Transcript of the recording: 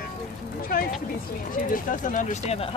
She tries to be sweet. She just doesn't understand that.